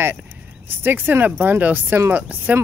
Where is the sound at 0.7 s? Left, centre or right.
Right.